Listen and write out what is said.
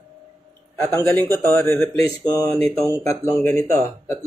Tatanggalin ko to, re-replace ko nitong tatlong ganito.